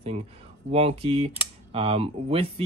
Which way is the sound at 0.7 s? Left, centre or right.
Centre.